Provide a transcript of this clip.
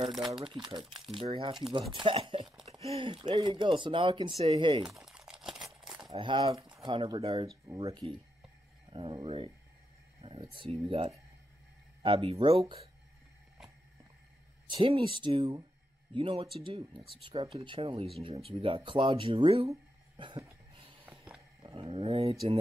Rookie card. I'm very happy about that. There you go. So now I can say, hey, I have Connor Bedard's rookie. All right. All right, let's see. We got Abby Roque, Timmy Stew. You know what to do. Like, subscribe to the channel, ladies and gents. We got Claude Giroux. All right, and